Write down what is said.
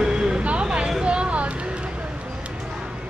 老板说哈，就是这个。